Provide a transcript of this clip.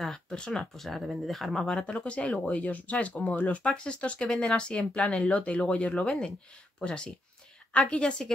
Personas pues las deben de dejar más barata lo que sea y luego ellos, ¿sabes? Como los packs estos que venden así en plan en lote y luego ellos lo venden, pues así. Aquí ya sí que